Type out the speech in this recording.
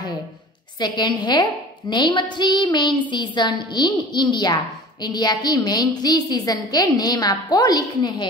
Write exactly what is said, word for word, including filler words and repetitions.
है। सेकेंड है name three main season in India. India की main three season के नेम आपको लिखने हैं।